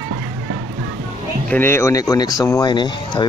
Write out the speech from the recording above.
Ini unik-unik semua ini, tapi.